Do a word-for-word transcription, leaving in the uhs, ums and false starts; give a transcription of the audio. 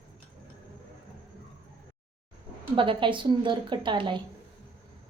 बघा काय सुंदर कट आलाय.